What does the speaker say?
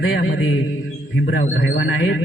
हृदयामध्ये भीमराव घायवान आहेत.